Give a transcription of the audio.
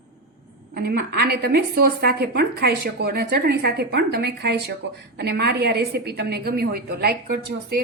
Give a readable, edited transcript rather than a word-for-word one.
અને આને તમે સોસ સાથે પણ ખાઈ શકો અને ચટણી સાથે પણ તમે ખાઈ શકો. અને મારી આ રેસીપી તમને ગમી હોય તો લાઈક કરજો, શેર.